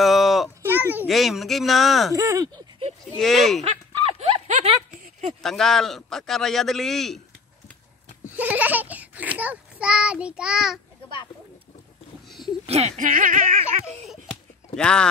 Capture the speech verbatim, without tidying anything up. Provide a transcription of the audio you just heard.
Game, game na. Sige. Tanggal, pakaraya dali. Sani ka. Yan.